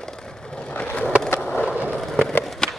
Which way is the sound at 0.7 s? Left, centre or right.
Left.